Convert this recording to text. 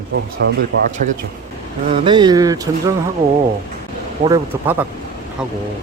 또 사람들이 꽉 차겠죠. 내일 천정하고 모레부터 바닥하고.